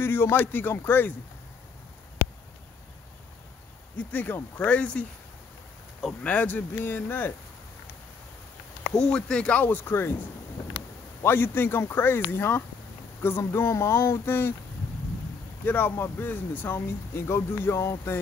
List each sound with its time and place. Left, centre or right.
0.0 s speech: left
3.9 s speech: left
6.2 s speech: left
8.9 s speech: centre; by 10.1 s left
11.2 s speech: left
15.6 s speech: left